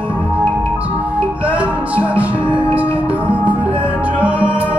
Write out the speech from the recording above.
Love touches, comfort and joy.